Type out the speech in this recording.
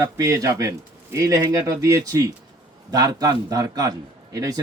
পেয়ে যাবেন। এই লেহেঙ্গাটা দিয়েছি দারকান, দারকান, এটা হচ্ছে।